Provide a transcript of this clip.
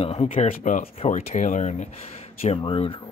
Who cares about Corey Taylor and Jim Root?